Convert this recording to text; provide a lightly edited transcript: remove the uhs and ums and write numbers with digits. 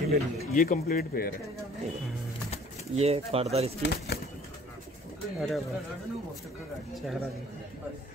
ये complete pair है। ये काटदार इसकी। अरे वाह, चेहरा।